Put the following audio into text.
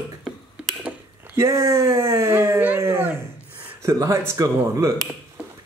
Yeah! The lights go on, look.